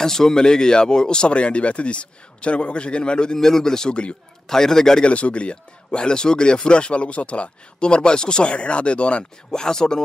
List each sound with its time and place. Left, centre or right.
0.0 s speech: centre
1.3 s speech: left
3.3 s a man's voice: centre
3.9 s speech: left
4.5 s a man's voice: centre
5.0 s speech: left
8.5 s speech: left
9.5 s speech: centre